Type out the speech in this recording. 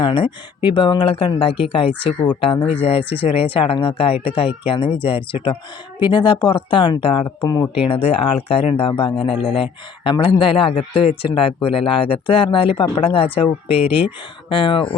ആണ്. വിഭവങ്ങളൊക്കെ ഉണ്ടാക്കി കഴിച്ച് കൂട്ടാമെന്ന് വിചാരിച്ച് ചെറിയ ചടങ്ങൊക്കെ ആയിട്ട് കഴിക്കാമെന്ന് വിചാരിച്ചു കേട്ടോ. പിന്നെ ഇതാ പുറത്താണ് കേട്ടോ അടപ്പ് മൂട്ടിയണത്. ആൾക്കാരുണ്ടാകുമ്പോൾ അങ്ങനെയല്ലല്ലേ, നമ്മളെന്തായാലും അകത്ത് വെച്ചുണ്ടാക്കൂലല്ലോ. അകത്ത് പറഞ്ഞാൽ പപ്പടം കാച്ച, ഉപ്പേരി.